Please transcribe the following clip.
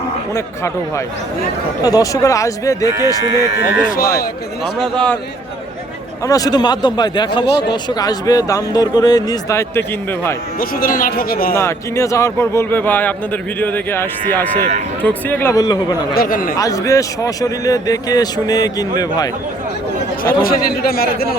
অনেক খাটো ভাই। তো দর্শকেরা আসবে, দেখে শুনে কিনবে ভাই। আমরা শুধু মাধ্যম ভাই, দেখাবো। দর্শক আসবে, দাম দর করে নিজ দায়িত্বে কিনবে ভাই। দর্শক যেন না ঠকে ভাই। না, কিনে যাওয়ার পর বলবে ভাই আপনাদের ভিডিও দেখে আসছি, আসে ঠকছি, এগুলা বললে হবে না ভাই। দরকার নেই। আসবে সশরীরে দেখে শুনে কিনবে ভাই। সর্বশেষ ইন্টুটা মেরে দেন।